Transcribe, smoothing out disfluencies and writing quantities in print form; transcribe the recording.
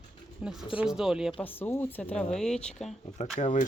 У них тут роздол'я пасуться, травичка. Отаке.